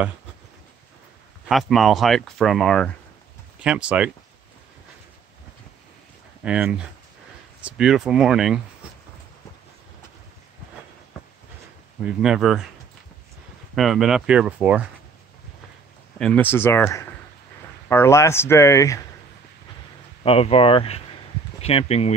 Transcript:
A half mile hike from our campsite, and it's a beautiful morning. We haven't been up here before, and this is our last day of our camping week.